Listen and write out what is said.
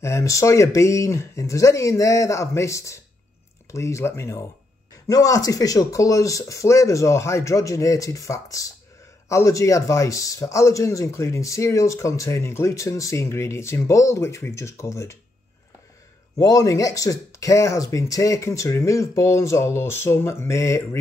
Soya bean, and if there's any in there that I've missed, please let me know. No artificial colours, flavours or hydrogenated fats. Allergy advice for allergens including cereals containing gluten, see ingredients in bold, which we've just covered. Warning, extra care has been taken to remove bones, although some may